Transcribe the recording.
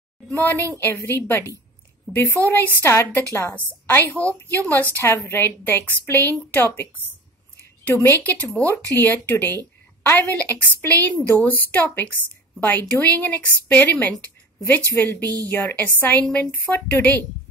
Good morning, everybody. Before I start the class, I hope you must have read the explained topics. To make it more clear today, I will explain those topics by doing an experiment which will be your assignment for today.